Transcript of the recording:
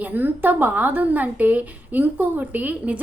ఎంత బాధ ఉందంటే ఇంకొకటి.